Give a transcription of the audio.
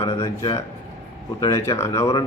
महाराजांच्या पुतळ्याच्या अनावरण.